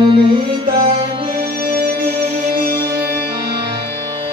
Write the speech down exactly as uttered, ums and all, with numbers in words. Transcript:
Ni da ni ni ni.